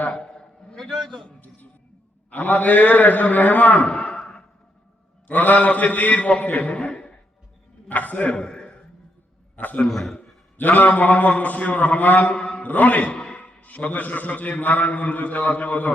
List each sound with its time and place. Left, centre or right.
0.2 s a sound: left
2.3 s a man's voice: left
3.8 s a sound: left
5.3 s a man's voice: left
7.9 s a man's voice: left
8.4 s a sound: left
9.6 s a man's voice: left
9.9 s a man's voice: centre
10.6 s a man's voice: left
12.6 s a man's voice: left